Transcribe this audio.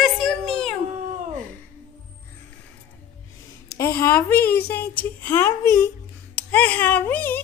Esse o ninho. É Ravi, gente. Ravi. É Ravi.